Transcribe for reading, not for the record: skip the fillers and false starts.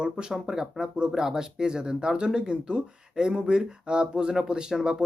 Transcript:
গল্প সম্পর্কে আপনারা পুরোপুরি আভাস পেয়ে যেতেন। তার জন্য কিন্তু এই মুভির প্রযোজনা প্রতিষ্ঠান বা